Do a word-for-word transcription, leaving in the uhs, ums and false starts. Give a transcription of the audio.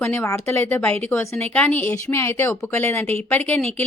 కొన్ని వార్తలు అయితే బయటకు వస్తున్నాయి. కానీ యష్మి అయితే ఒప్పుకోలేదంటే. ఇప్పటికే నిఖిల్.